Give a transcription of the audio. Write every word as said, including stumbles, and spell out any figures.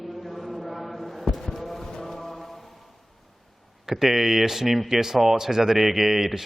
그때 예수님께서 제자들에게 이르셨.